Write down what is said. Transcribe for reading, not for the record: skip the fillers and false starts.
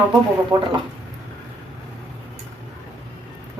போட்டுடலாம்.